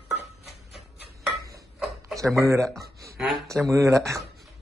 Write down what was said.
ใช้มือละ ฮะ ใช้มือละ